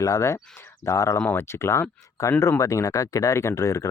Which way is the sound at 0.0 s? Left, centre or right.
Left.